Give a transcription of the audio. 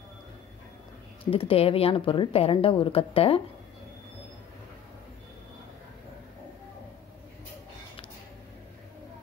இதுக்கு தேவையான பொருள் பிரண்டை ஒரு கத்தை,